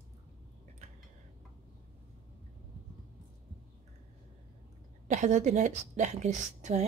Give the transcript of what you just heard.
Dhexdood inaad isdhexgelisid waaye.